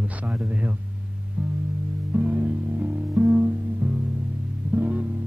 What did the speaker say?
The side of the hill.